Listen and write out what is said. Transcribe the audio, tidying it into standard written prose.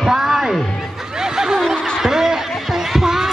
ควาย เตะ เตะควา